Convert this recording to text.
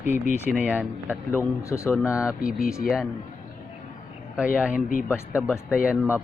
PVC na yan, tatlong suson na PVC yan. Kaya hindi basta-basta yan.